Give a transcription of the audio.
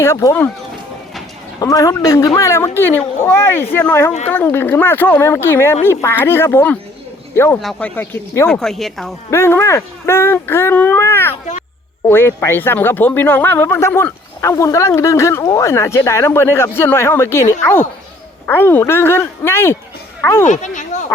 ครับผม หำน้อยเขาดึงขึ้นมาแล้วเมื่อกี้นี่ โอ้ย เซียนน้อยเขากำลังดึงขึ้นมาโชว์แม่เมื่อกี้แม่ มีปลาดิครับผม เดี๋ยว เราค่อยๆ คิด เดี๋ยว ค่อยๆ เฮ็ดเอา ดึงขึ้นมา ดึงขึ้นมา โอ้ย ไปซ้ำครับผม พี่น้องมาเบิ่งทางพุ้น ทางพุ้นกำลังดึงขึ้น โอ้ย น่าเสียดายนำเบิ่นเลยครับ เซียนน้อยเฮาเมื่อกี้นี่ เอา เอา ดึงขึ้น ไง เอา เป็นหยังลูก